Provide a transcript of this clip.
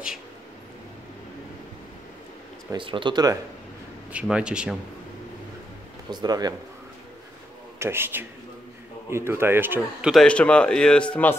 Z mojej strony to tyle. Trzymajcie się. Pozdrawiam. Cześć. I tutaj jeszcze jest masa.